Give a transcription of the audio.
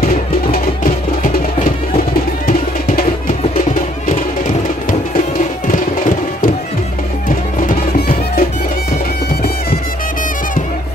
(no speech)